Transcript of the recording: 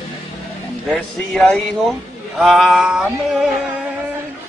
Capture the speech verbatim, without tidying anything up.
Decía hijo, amén.